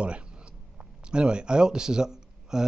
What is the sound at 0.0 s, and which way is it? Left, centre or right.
Speech, right.